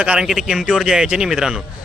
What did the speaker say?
कारण की ते किमतीवर यायचे नाही मित्रांनो.